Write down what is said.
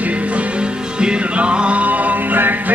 In a long black.